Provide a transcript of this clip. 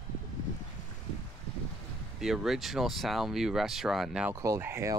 The original Soundview restaurant, now called Hale